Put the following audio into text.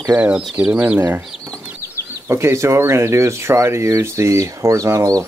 Okay, let's get him in there. Okay, so what we're going to do is try to use the horizontal